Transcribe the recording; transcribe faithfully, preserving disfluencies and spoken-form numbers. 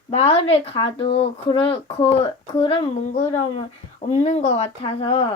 마을을 가도 그런, 그, 그런 문구점은 없는 것 같아서.